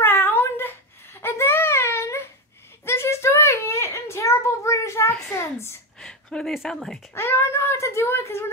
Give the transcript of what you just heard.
Round, and then they're just doing it in terrible British accents. What do they sound like? I don't know how to do it because we're